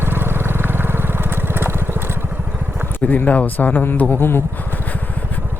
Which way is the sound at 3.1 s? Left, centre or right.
Left.